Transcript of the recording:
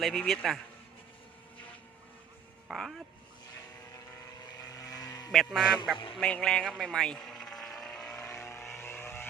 เลยพี่วิทย์นะ ป๊าด แบตมาแบบแรงๆครับใหม่ๆ